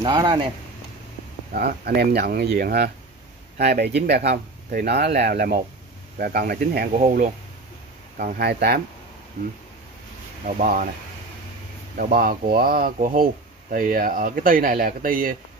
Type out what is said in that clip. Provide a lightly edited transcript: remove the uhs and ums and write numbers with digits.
Nó đó anh em. Đó, anh em nhận cái diện ha. 27930 thì nó là một, và còn là chính hãng của Hu luôn. Còn 28. Ừ. Đầu bò này. Đầu bò của Hu thì ở cái ti này là cái ti.